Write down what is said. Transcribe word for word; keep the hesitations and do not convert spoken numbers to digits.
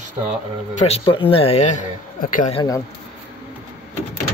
Starter over there. Press button there, yeah? Yeah. Okay, hang on.